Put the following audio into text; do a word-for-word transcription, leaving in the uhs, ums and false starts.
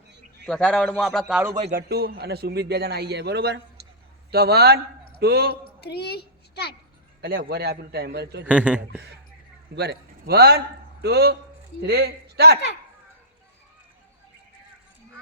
ચોથા રાઉન્ડમાં આપણા કાળુભાઈ ગટ્ટુ અને સુમિત બે જણા આવી જાય, બરોબર? તો one two three start. અલ્યા ઉભા રે, આપેલું ટાઈમર ચો બરે. One two three start.